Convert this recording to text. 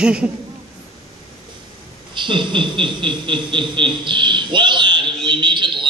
Well, Adam, we meet at